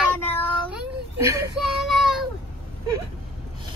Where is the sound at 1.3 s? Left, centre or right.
Centre.